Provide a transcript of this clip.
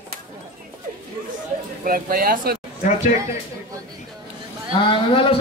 Pagpayaso. Yeah, check. Nanalo.